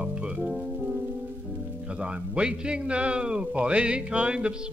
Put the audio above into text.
'Cause I'm waiting now for any kind of